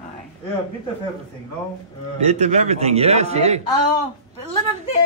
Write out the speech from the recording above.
Yeah, a bit of everything, no? Bit of everything, yes, yeah. Oh, a little bit.